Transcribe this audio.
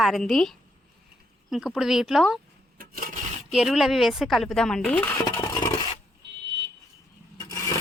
ఆరింది. ఇంక ఇప్పుడు వీటిలో ఎరువులు అవి వేసి కలుపుదామండి.